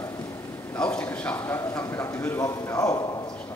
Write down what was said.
Den Aufstieg geschafft hat. Ich habe gedacht, die hört überhaupt nicht mehr auf, aufzusteigen.